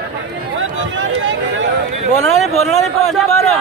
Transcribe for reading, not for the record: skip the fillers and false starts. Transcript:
بولنا نہیں، بولنا نہیں بھلوان جی باہر۔